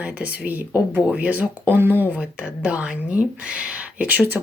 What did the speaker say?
Свій обов'язок, оновите дані. Якщо це